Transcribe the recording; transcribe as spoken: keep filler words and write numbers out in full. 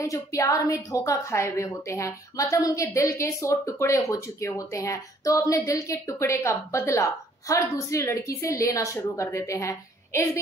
जो प्यार में धोखा खाए हुए होते हैं, मतलब उनके दिल के सौ टुकड़े हो चुके होते हैं, तो अपने दिल के टुकड़े का बदला हर दूसरी लड़की से लेना शुरू कर देते हैं। इस।